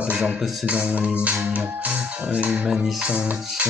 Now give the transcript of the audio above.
Présent que selon l'union, humanisme.